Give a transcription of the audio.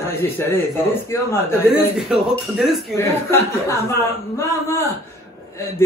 話でしたね。デレスケはまあデレスケは本当デレスケがどうかって。まあまあまあ。